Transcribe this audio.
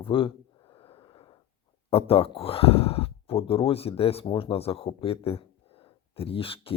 В атаку. По дорозі десь можна захопити трішки.